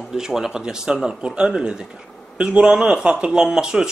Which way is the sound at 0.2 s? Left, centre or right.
Centre.